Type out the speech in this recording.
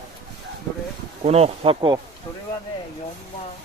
どれ？この箱。それはね、4万。